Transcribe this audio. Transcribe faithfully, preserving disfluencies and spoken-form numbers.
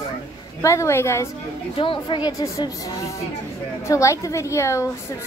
By the way, guys, don't forget to subs to like the video, subscribe.